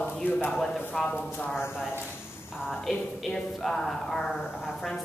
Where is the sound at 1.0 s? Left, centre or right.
Centre.